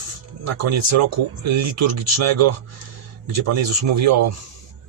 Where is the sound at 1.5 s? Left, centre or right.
Right.